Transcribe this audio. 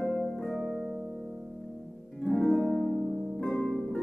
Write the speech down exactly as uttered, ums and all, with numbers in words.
(no speech)